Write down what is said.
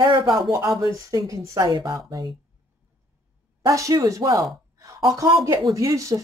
About what others think and say about me. That's you as well. I can't get with you,